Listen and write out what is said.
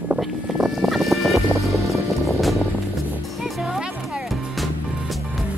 Hello.